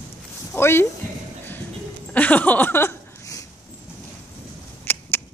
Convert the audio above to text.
Oj. Ja.